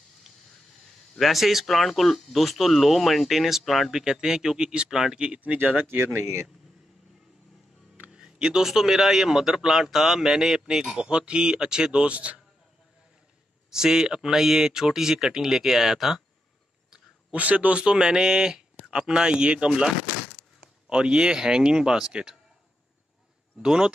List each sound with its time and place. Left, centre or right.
1.1 s speech: centre
4.0 s a man's voice: centre
5.1 s speech: right
5.4 s speech: right
8.1 s music: centre
8.6 s a man's voice: centre
11.1 s speech: right
13.7 s a man's voice: centre
17.3 s speech: right
17.9 s a man's voice: centre
20.9 s a man's voice: centre
23.6 s a man's voice: centre